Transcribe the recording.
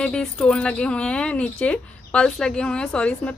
भी स्टोन लगे हुए हैं, नीचे पर्ल्स लगे हुए हैं, सॉरी इसमें।